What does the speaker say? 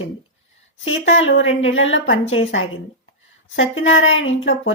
సీతాలు రెండిళ్లలో పనిచేయసాగింది. సత్యనారాయణ ఇంట్లో.